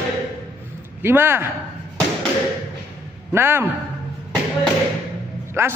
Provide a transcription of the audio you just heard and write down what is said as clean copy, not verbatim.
5, 6.